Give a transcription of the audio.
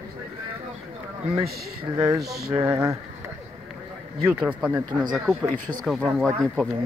Myślę, że jutro wpadnę tu na zakupy i wszystko wam ładnie powiem.